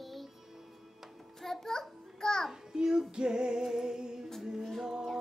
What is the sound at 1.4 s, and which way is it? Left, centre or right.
Child singing, centre.